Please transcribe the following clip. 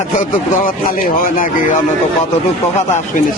এতটুকু তফাৎ খালি হয় নাকি? অন্তত কতটুকু তফাৎ আসবে?